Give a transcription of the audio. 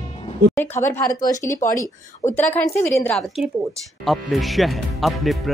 खबर भारतवर्ष के लिए पौड़ी उत्तराखंड से वीरेंद्र रावत की रिपोर्ट। अपने शहर, अपने।